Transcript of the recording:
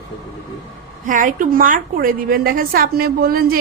হ্যাঁ, একটু মার্ক করে দিবেন। দেখা যাচ্ছে আপনি বললেন যে।